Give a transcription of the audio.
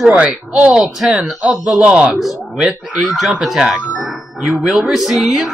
Destroy all 10 of the logs with a jump attack. You will receive.